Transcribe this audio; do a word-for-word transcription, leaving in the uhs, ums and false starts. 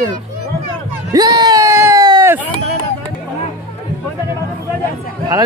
Yes!